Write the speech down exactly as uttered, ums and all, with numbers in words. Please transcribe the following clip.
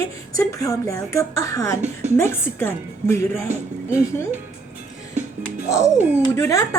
ฉันพร้อมแล้วกับอาหารเม็กซิกันมื้อแรก อือหือ โอ้ดูหน้าตา